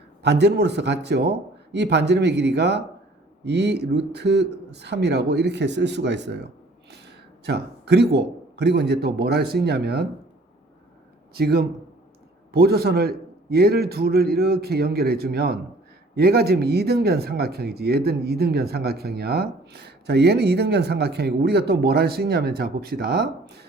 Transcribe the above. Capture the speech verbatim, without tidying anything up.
반지름으로서 같죠? 이 반지름의 길이가 이 루트 삼이라고 이렇게 쓸 수가 있어요. 자, 그리고, 그리고 이제 또 뭘 할 수 있냐면 지금 보조선을 얘를 둘을 이렇게 연결해 주면 얘가 지금 이등변 삼각형이지. 얘는 이등변 삼각형이야. 자, 얘는 이등변 삼각형이고 우리가 또 뭘 할 수 있냐면, 자, 봅시다.